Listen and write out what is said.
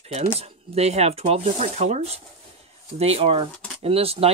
Pens. They have 12 different colors. They are in this nice